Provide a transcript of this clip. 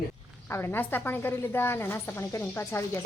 આપણે નાસ્તા પાણી કરી લીધા અને નાસ્તા પાણી કરીને પાછા આવી ગયા.